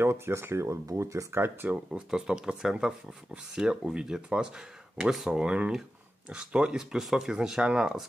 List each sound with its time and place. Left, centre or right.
0.0 s speech: right
1.9 s speech: centre
5.4 s speech: right